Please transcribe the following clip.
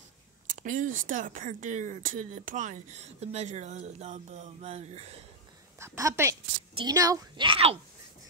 Use the perpendicular to the prime, the measure of the number measure. Puppet, do you know? Ow!